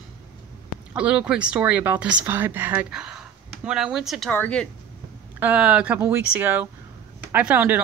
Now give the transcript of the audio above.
A little quick story about this 5-pack. When I went to Target a couple weeks ago, I found it.